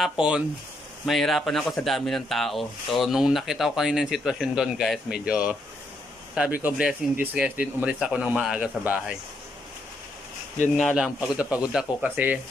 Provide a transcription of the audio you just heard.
Hapon, mahirapan ako sa dami ng tao. So, nung nakita ko kanina yung sitwasyon doon guys, medyo sabi ko blessing in disguise din, umalis ako ng maaga sa bahay. Yun nga lang, pagod na pagod ako kasi.